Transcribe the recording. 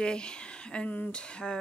And